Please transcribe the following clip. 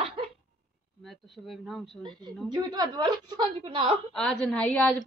मैं तो सुबह भी नहाऊं, सांझ को नहाऊं। झूठ मत बोलो, सांझ को नहाओ। आज नहाई, आज।